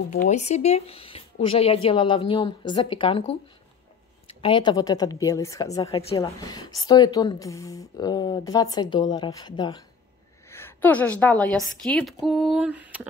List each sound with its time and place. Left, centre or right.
0.1 s a woman's voice: left; by 13.1 s centre